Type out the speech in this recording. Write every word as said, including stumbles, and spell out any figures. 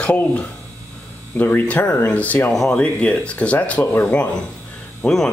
Cold the return to see how hot it gets, 'cause that's what we're wanting. We want